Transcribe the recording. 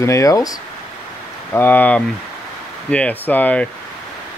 And ELs. Yeah, so.